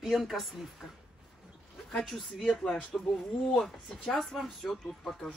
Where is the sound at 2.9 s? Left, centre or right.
Left.